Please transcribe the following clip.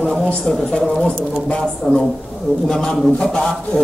Una mostra, per fare una mostra non bastano una mamma e un papà.